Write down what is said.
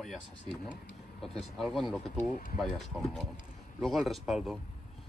Vayas así, ¿no? Entonces, algo en lo que tú vayas cómodo. Luego el respaldo.